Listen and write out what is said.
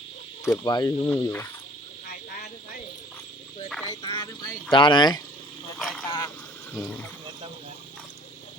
เก็บไว้ที่นี่อยู่ ถ่ายตาด้วยไป เปิดใจตาด้วยไป ตาไหน เปิดใจตา อืม เหมือนเหมือน